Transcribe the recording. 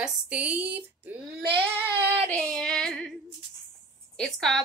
Steve Madden. It's called